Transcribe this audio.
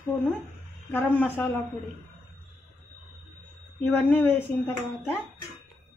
Spoon garam masala పొడి. ఇవన్నీ వేసిన తర్వాత.